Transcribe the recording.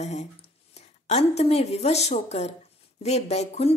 हैं। अंत में विवश होकर वे बैकुंठ।